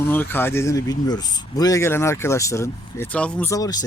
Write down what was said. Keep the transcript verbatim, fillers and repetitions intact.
Kaidelerini bilmiyoruz. Buraya gelen arkadaşların etrafımızda var işte.